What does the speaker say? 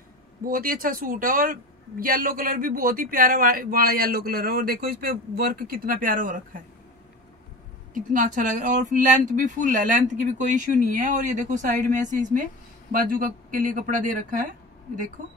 बहुत ही अच्छा सूट है और येलो कलर भी बहुत ही प्यारा वाला येलो कलर है। और देखो इस पे वर्क कितना प्यारा हो रखा है, कितना अच्छा लग रहा है। और लेंथ भी फुल है, लेंथ की भी कोई इश्यू नहीं है। और ये देखो साइड में ऐसे इसमें बाजू का के लिए कपड़ा दे रखा है, देखो।